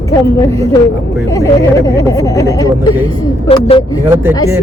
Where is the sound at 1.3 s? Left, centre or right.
Centre.